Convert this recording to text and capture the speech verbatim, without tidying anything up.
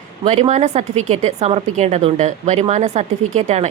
വരുമാന സർട്ടിഫിക്കറ്റ് സമർപ്പിക്കേണ്ടതുണ്ട്. വരുമാന സർട്ടിഫിക്കറ്റാണ്.